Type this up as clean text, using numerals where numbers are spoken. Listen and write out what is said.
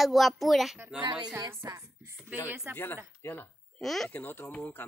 Agua pura. Pura belleza. Belleza Diana, pura. Diana, es que nosotros somos un